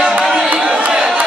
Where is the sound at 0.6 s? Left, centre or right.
Right.